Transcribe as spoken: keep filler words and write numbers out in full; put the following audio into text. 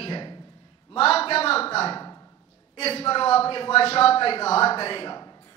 है। मांग क्या मांगता है, इस पर वो अपनी ख्वाहिशात का इजहार करेगा।